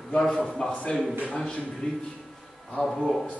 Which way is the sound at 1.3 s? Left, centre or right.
Left.